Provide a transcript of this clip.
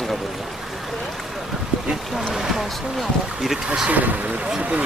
보네요. 예? 이렇게 하면 더 손이 이렇게 하시면은 수분이.